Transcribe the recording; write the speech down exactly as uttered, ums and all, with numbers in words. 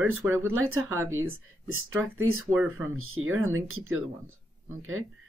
What I would like to have is extract this word from here and then keep the other ones, okay?